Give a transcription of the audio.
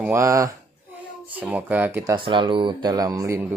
Semua, semoga kita selalu dalam lindungan.